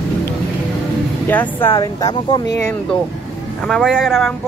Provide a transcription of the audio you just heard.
Ya saben, estamos comiendo. Nada más voy a grabar un poco.